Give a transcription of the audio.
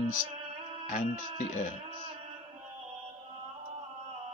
And the earth.